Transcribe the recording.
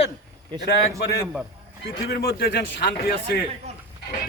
এটা একবারে পৃথিবীর মধ্যে যেন শান্তি আছে।